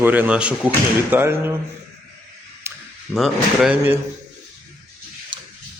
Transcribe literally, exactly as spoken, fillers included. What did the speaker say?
Створює нашу кухню-вітальню на окремі.